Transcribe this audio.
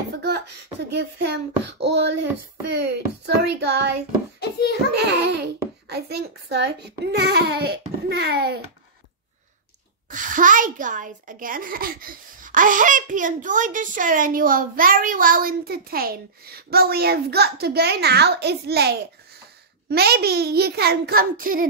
Forgot to give him all his food. Sorry, guys. Is he hungry? No, I think so. No, no. Hi, guys, again. I hope you enjoyed the show and you are very well entertained. But we have got to go now. It's late. Maybe you can come to the